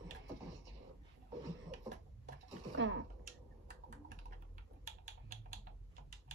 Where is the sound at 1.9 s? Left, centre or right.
Right.